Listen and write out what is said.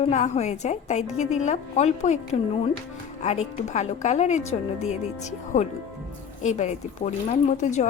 না হয়ে যায়, তাই দিয়ে দিলাম অল্প একটু নুন আর একটু ভালো কালারের জন্য দিয়ে দিচ্ছি হলুদ। এবার এতে পরিমাণ মতো জল।